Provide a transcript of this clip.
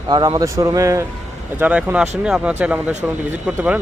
আর আমাদের শোরুমে যারা এখনও আসেননি, আপনারা চাইলে আমাদের শোরুমটি ভিজিট করতে পারেন।